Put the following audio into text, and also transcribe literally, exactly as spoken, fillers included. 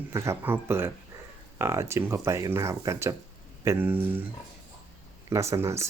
นะครับเราเปิด อ่าจิ้มเข้าไปนะครับ ก็จะเป็น ลักษณะ